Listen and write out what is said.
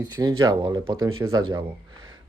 Nic się nie działo, ale potem się zadziało.